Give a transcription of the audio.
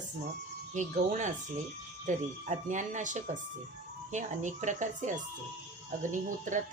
भस्म हे गौण असले तरी अज्ञाननाशक असते. हे अनेक प्रकारचे असते. अग्निहोत्रात.